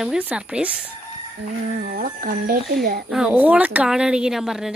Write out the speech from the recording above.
നമുക്ക് സർപ്രൈസ്. ഓളെ കണ്ടിട്ടില്ല. ഓളെ കാണുകയാണെങ്കിൽ ഞാൻ പറഞ്ഞ.